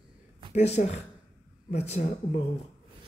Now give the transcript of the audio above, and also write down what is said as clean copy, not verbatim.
פסח, מצה ומרור.